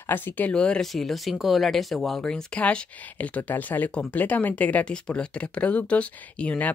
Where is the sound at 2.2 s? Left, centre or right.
Centre.